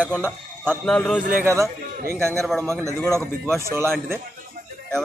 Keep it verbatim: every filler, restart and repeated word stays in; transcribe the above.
లేకుండా పద్నాలుగు రోజులే కదా, ఏం కంగారు పడమాకండి. అది కూడా ఒక big boss show లాంటిదే.